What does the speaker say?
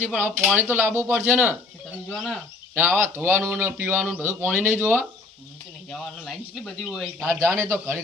પણ હવે પાણી તો લાવવું પડશે ને. તમે જો ને. ને આવા ધોવાનું ને પીવાનું ને બધું પાણી નહીં જોવા. હું તો નહીં જવાનું, લાઈન કેટલી બધી હોય. આ જાને તો ઘડી.